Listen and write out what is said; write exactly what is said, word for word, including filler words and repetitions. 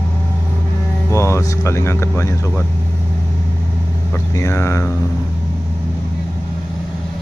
Wah, sekali ngangkat banyak sobat. Sepertinya.